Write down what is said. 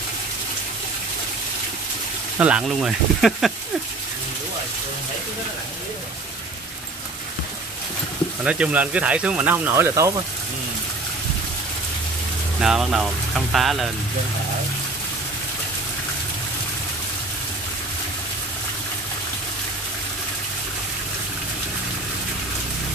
Nó lặn luôn rồi. Đúng rồi, mà nói chung là anh cứ thảy xuống mà nó không nổi là tốt á. Nào bắt đầu khám phá lên.